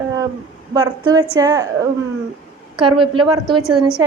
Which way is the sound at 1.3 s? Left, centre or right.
Centre.